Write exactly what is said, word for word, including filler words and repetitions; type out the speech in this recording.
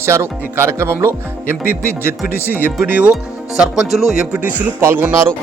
ఈ కార్యక్రమంలో MPP, ZPTC, MPDO, సర్పంచులు, ఎంపీటీసీలు పాల్గొన్నారు.